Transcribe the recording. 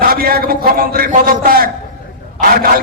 দাবি এক, মুখ্যমন্ত্রীর পদত্যাগ। আর কাল।